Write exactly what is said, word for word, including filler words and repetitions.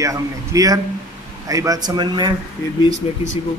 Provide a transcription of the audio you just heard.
हमने। Clear I बात समझ में? फिर भी इसमें किसी को।